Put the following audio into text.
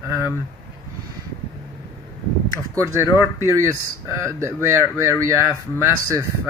Of course, there are periods where we have massive